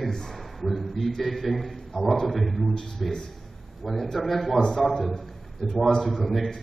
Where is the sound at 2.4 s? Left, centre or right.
Centre.